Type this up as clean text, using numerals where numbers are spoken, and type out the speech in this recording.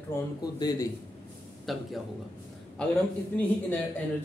Electron को दे दे तब क्या होगा? अगर हम इतनी ही एनर्जी।